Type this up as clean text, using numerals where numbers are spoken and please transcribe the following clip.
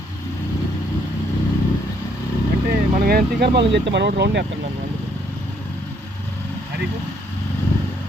అంటే మనం ఏమైనా తింగరపాలెం చేస్తే మనం రౌండ్ వేస్తాను నన్ను అందుకు. అది.